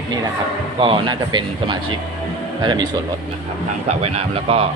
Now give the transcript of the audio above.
นี่นะครับ ก็น่าจะเป็นสมาชิก น่าจะมีส่วนลดนะครับทั้งสระว่ายน้ำแล้วก็